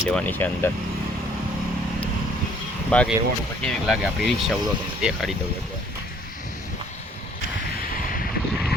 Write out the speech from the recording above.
લેવાની છે અંદર. બાકી રોડ ઉપર કેવી લાગે આપણી રિક્ષા, તો તમને દેખાડી દઉં એકવાર.